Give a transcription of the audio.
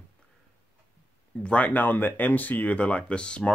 Right now in the MCU, they're like the